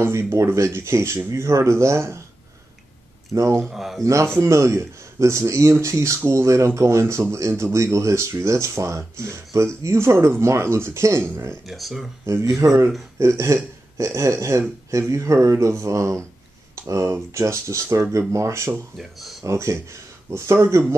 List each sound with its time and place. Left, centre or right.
0.0 s speech: right
3.3 s speech: right
3.7 s speech: centre
4.0 s speech: right
11.6 s speech: centre
12.5 s speech: right